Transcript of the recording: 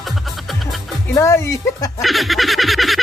Inay!